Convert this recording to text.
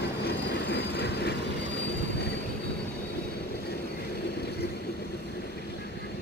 (no speech)